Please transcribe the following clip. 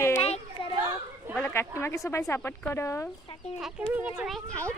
Like করো। বলো কাকিমাকে সবাই সাপোর্ট করো। কাকিমাকে সবাই।